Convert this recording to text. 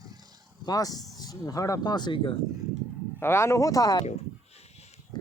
5, 5.5 વીઘા. હવે આનું શું થાય?